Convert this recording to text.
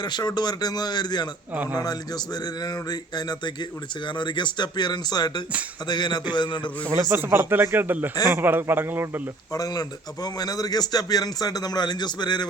രക്ഷപ്പെട്ട് വരട്ടെ എന്ന് കരുതിയാണ്. അതുകൊണ്ടാണ് അലിൻ ജോസ് പെരേരനെ കൂടി അതിനകത്തേക്ക് വിളിച്ചത്. കാരണം ഒരു ഗസ്റ്റ് അപ്പിയറൻസ് ആയിട്ട് അദ്ദേഹം അതിനകത്ത് വരുന്നുണ്ട്. നമ്മളിപ്പോ പടത്തിലൊക്കെ ഉണ്ടല്ലോ, പടങ്ങളുണ്ടല്ലോ. പടങ്ങളുണ്ട്. അപ്പം അതിനകത്തൊരു ഗസ്റ്റ് അപ്പിയറൻസ് ആയിട്ട് നമ്മുടെ അലിൻ ജോസ് പെരേര.